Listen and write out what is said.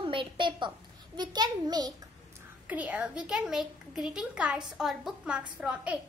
Made paper. We can make greeting cards or bookmarks from it.